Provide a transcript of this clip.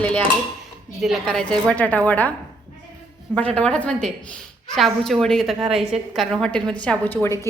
आहेत. तिला करायचं आहे बटाटा वडा, बटाटा वडाच म्हणते, शाबूचे वडे इथं करायचे आहेत, कारण हॉटेलमध्ये शाबूचे वडे.